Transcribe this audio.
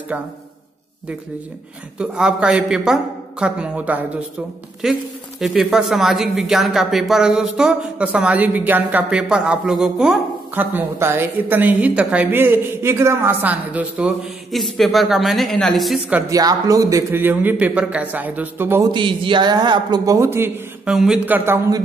का देख लीजिए। तो आपका ये पेपर खत्म होता है दोस्तों। ठीक, ये पेपर सामाजिक विज्ञान का पेपर है दोस्तों। तो सामाजिक विज्ञान का पेपर आप लोगों को खत्म होता है, इतने ही तक है, भी एकदम आसान है दोस्तों। इस पेपर का मैंने एनालिसिस कर दिया, आप लोग देख लिए होंगे पेपर कैसा है दोस्तों। बहुत ही इजी आया है, आप लोग बहुत ही, मैं उम्मीद करता हूँ।